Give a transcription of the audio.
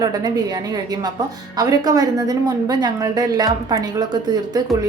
ഉടനെ ബിരിയാണി കഴിക്കും. അപ്പോൾ അവരൊക്കെ വരുന്നതിന് മുൻപ് ഞങ്ങളുടെ എല്ലാം പണികളൊക്കെ തീർത്ത് കുളി.